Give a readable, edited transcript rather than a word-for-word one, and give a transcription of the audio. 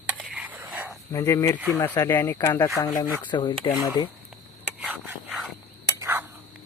म्हणजे मिरची, मसाले आणि कांदा चांगला मिक्स होईल त्यामध्ये.